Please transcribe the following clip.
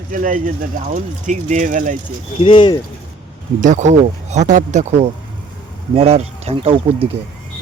চলে আসছে তো, রাহুল ঠিক দিয়ে ফেলাইছে। কিরে দেখো, হঠাৎ দেখো মরার ঠ্যাংটা উপর দিকে।